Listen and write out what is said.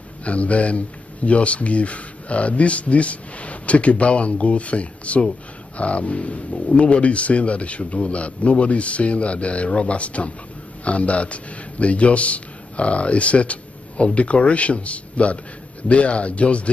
And then just give this take a bow and go thing. So nobody is saying that they should do that. Nobody is saying that they are a rubber stamp and that they just a set of decorations that they are just there.